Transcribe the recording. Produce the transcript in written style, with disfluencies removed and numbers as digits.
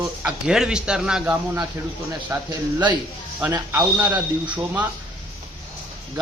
આ ઘેડ વિસ્તારના ગામોના ખેડૂતોને સાથે લઈ અને આવનારા દિવસોમાં.